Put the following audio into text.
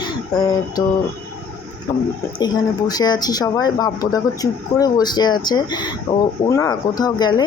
তো এখানে বসে আছি সবাই। ভাব্য দেখো চুপ করে বসে আছে। ও না কোথাও গেলে।